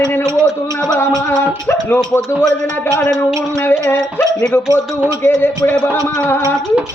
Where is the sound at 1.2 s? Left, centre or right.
Left.